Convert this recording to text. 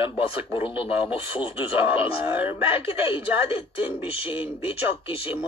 Basık burunlu namussuz düzenbaz. Homer, belki de icat ettiğin bir şeyin birçok kişi.